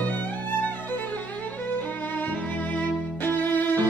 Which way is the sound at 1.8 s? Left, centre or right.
Left.